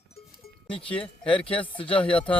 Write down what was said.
2. Herkes sıcak yatağına.